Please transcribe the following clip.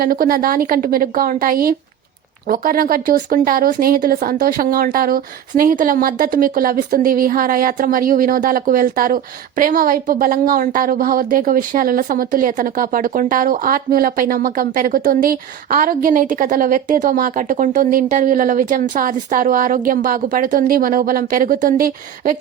అనుకున్న దానికంటే మెరుగ్గా ఉంటాయి. ఒకరినొకరు చూసుకుంటారు. స్నేహితులు సంతోషంగా ఉంటారు. స్నేహితుల మద్దతు మీకు లభిస్తుంది. విహారయాత్ర మరియు వినోదాలకు వెళ్తారు. ప్రేమ వైపు బలంగా ఉంటారు. భావోద్వేగ విషయాలలో సమతుల్యతను కాపాడుకుంటారు. ఆత్మీయులపై నమ్మకం పెరుగుతుంది. ఆరోగ్య నైతికతలో వ్యక్తిత్వం ఆకట్టుకుంటుంది. ఇంటర్వ్యూలలో విజయం సాధిస్తారు. ఆరోగ్యం బాగుపడుతుంది. మనోబలం పెరుగుతుంది.